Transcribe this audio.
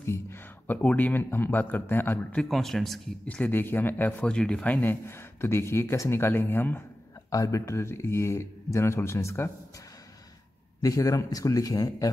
की, और ODE में हम बात करते हैं आर्बिट्रेरी कॉन्स्टेंट्स की। इसलिए देखिए हमें एफ और जी डिफाइन है, तो देखिए कैसे निकालेंगे हम आर्बिट्रेरी ये जनरल सॉल्यूशन इसका। देखिए अगर हम इसको लिखें।